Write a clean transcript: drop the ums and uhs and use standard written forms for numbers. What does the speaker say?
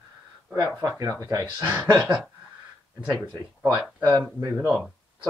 Without fucking up the case. Integrity. Right, moving on.